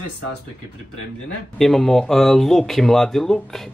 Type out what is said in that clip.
Sve sastojke pripremljene. Imamo luk i mladi luk.